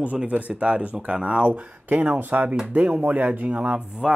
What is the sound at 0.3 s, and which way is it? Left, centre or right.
Speech, right.